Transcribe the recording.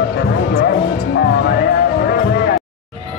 哦，来啊。